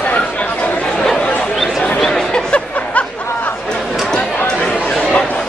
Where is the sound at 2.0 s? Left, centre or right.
Centre.